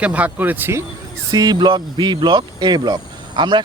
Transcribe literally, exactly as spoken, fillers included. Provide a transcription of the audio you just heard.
ভাগ করেছি C block, B block, A block. আমরা।